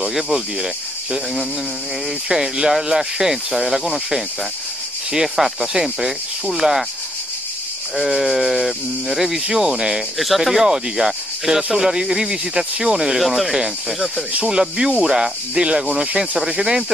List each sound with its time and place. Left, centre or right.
0.0 s speech: centre
2.2 s speech: right
5.3 s speech: centre
7.9 s speech: centre; by 10.0 s right
10.1 s speech: centre
10.5 s speech: centre
13.2 s speech: centre
14.4 s speech: right